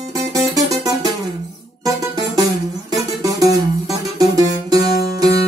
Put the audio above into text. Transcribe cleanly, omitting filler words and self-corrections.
(no speech)